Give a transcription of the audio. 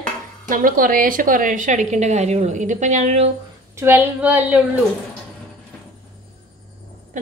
നമ്മൾ കുറേശ്ശെ കുറേശ്ശെ അടിക്കേണ്ട കാര്യമുള്ളൂ. ഇതിപ്പോൾ ഞാനൊരു 12 അല്ലേ ഉള്ളൂ.